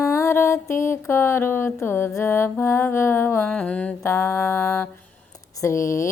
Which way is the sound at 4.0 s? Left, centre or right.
Left.